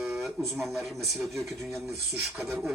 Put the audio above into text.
Uzmanlar mesela diyor ki dünyanın nüfusu şu kadar.